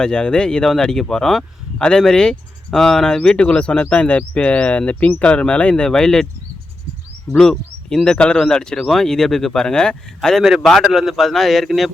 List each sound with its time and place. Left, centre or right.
0.0 s speech: centre
7.3 s speech: centre
10.2 s a man's voice: centre
10.9 s a man's voice: centre